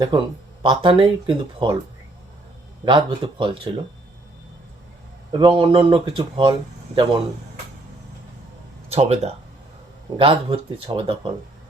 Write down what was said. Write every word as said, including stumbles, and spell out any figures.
দেখুন, পাতা নেই কিন্তু ফল, গাছ ভর্তি ফল ছিল। এবং অন্য অন্য কিছু ফল যেমন সবেদা, গাছ ভর্তি সবেদা ফল।